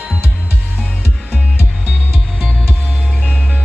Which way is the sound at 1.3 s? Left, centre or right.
Right.